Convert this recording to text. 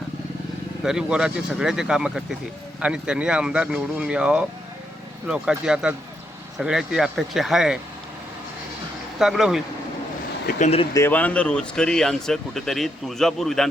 गरीब गोराचे सगळ्याचे कामं करते ते आणि त्यांनी आमदार निवडून यावं, लोकांची आता सगळ्याची अपेक्षा आहे, चांगलं होईल. एकंदरीत देवानंद रोचकरी यांचं कुठेतरी तुळजापूर विधान.